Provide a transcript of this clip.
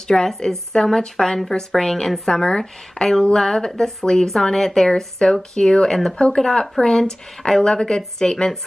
Dress is so much fun for spring and summer. I love the sleeves on it. They're so cute, and the polka dot print. I love a good statement.